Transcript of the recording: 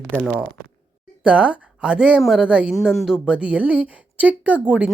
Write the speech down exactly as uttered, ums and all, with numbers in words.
ಇದ್ದನು. ಇತ್ತ ಅದೇ ಮರದ ಇನ್ನೊಂದು ಬದಿಯಲ್ಲಿ ಚಿಕ್ಕ ಗೂಡಿನಲ್ಲಿ.